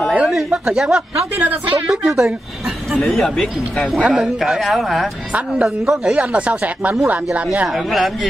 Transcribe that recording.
Lẹ lên đi, mất thời gian quá. Không tí nữa tao sẽ. Tôi biết nhiêu tiền. Lý giờ biết Anh đừng cởi áo hả? Anh đừng có nghĩ anh là sao sẹt mà anh muốn làm gì làm nha. Đừng làm gì.